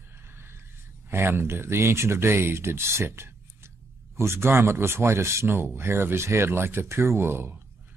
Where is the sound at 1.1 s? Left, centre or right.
Right.